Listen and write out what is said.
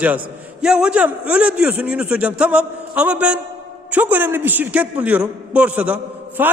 Ya hocam öyle diyorsun Yunus hocam, tamam ama ben çok önemli bir şirket buluyorum borsada.